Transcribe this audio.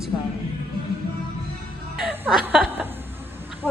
마.